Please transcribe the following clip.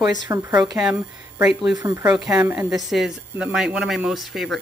Turquoise from Prochem, bright blue from Prochem, and this is one of my most favorite